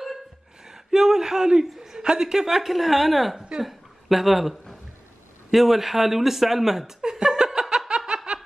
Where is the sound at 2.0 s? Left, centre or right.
Right.